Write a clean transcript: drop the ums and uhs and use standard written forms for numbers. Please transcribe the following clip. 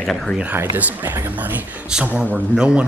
I got to hurry and hide this bag of money somewhere where no one